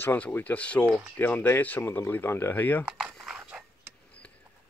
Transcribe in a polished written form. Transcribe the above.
Ones that we just saw down there, some of them live under here.